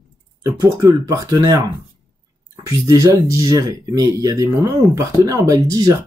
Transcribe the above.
Pour que le partenaire puisse déjà le digérer. Mais il y a des moments où le partenaire, bah, il digère.